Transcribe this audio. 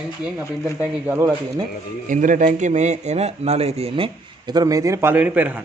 ටැංකියෙන් අපි ඉන්ධන ටැංකිය ගලවලා තියෙන්නේ. ඉන්ධන ටැංකියේ මේ එන නලය තියෙන්නේ. ඒතර මේ තියෙන පළවෙනි පෙරහන.